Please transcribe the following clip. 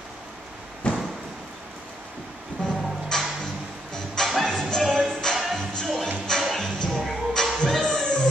Ladies and gentlemen, join.